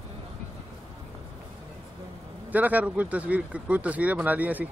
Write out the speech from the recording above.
चलो खैर, कोई तस्वीरें बना ली ऐसी।